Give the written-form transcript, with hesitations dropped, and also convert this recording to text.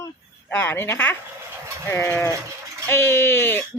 นี่นะคะ เอ